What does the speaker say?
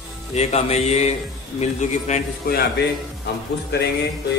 एक हमें ये मिल चुकी फ्रेंड्स, इसको यहाँ पे हम पुश करेंगे तो।